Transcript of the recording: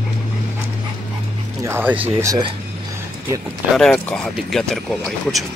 यहाँ इसे ये कुत्ते, अरे कहाँ दिख गया तेरे को भाई कुछ।